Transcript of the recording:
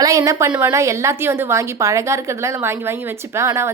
ஆனால் என்ன பண்ணுவேன்னா எல்லாத்தையும் வந்து வாங்கி இப்போ அழகாக இருக்கிறதெல்லாம் நான் வாங்கி வாங்கி வச்சுப்பேன். ஆனால்.